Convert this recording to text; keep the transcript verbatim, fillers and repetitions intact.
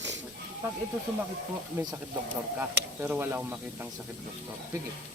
Pag ito sumakit po, may sakit doktor ka. Pero wala akong makitang sakit doktor. Pikit.